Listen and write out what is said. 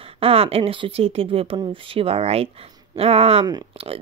And associated weapon with Shiva, right?